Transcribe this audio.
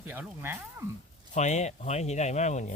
สิเอาลงน้ำ หอยที่ได้มามื้อนี้